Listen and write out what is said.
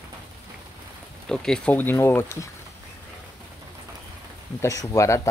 Toquei fogo de novo aqui. Muita chuvarada, tá.